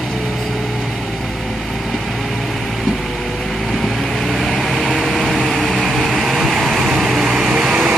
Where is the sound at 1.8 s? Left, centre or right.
Centre.